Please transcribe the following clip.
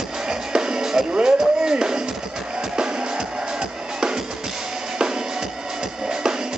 Are you ready?